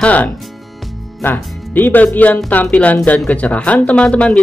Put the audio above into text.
Nah, di bagian tampilan dan kecerahan teman-teman